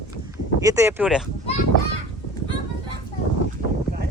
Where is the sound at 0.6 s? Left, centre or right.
Centre.